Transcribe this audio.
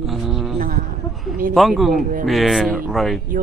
Na many 방금 people will see 예, right.